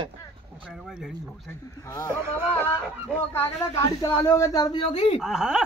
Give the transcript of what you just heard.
वो कह रहा है बहुत सही। हाँ। बाबा वो क्या कहता गाड़ी चला लोगे सर्दियों की। हाँ।